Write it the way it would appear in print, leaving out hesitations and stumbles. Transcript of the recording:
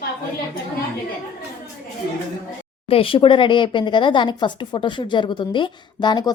ఇంకా యశు కూడా రెడీ అయిపోయింది కదా, దానికి ఫస్ట్ ఫోటోషూట్ జరుగుతుంది. దానికోసం.